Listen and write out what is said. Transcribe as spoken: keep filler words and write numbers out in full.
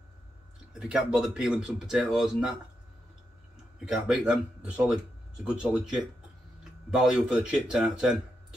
If you can't bother peeling some potatoes and that, you can't beat them. They're solid. It's a good solid chip. Value for the chip, ten out of ten.